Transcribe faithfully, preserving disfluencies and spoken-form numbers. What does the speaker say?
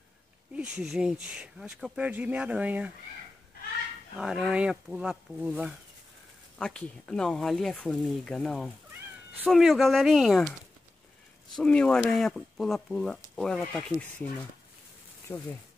Ixi, gente, acho que eu perdi minha aranha. Aranha pula, pula. Aqui, não, ali é formiga, não. Sumiu, galerinha. Sumiu a aranha pula, pula. Ou ela tá aqui em cima? Deixa eu ver.